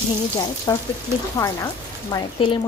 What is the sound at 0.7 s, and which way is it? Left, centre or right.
Speech, centre.